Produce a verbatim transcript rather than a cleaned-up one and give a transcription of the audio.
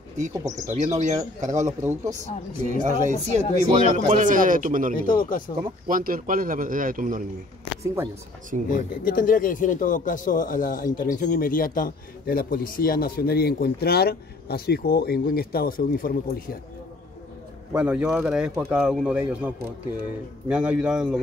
Hijo, porque todavía no había cargado los productos, Ah, que recién tuvimos. ¿Cuál es, cuál es la edad de tu menor niño? En todo caso. ¿Cómo? ¿Cuánto es, cuál es la edad de tu menor niño? Cinco años. Cinco años. Eh, ¿Qué tendría que decir en todo caso a la intervención inmediata de la Policía Nacional y encontrar a su hijo en buen estado según informe policial? Bueno, yo agradezco a cada uno de ellos, ¿no? Porque me han ayudado en lo